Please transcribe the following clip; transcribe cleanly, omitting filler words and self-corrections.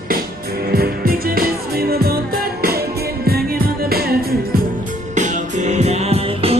Picture this, we were both butt naked, banging on the bathroom floor. How could I?